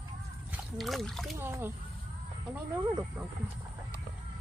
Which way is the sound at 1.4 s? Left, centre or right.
Centre.